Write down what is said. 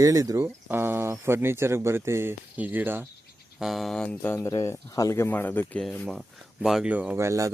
ಹೇಳಿದರು ಫರ್ನಿಚರ್ಗೆ ಬರುತ್ತೆ ಈ ಗಿಡ ಅಂತಂದರೆ ಹಲಗೆ ಮಾಡೋದಕ್ಕೆ, ಬಾಗಿಲು ಅವೆಲ್ಲ.